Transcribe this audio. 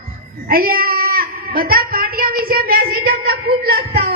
અલ્યા, બધા પાટિયા વિશે મેસેજ તો ખૂબ લખતા.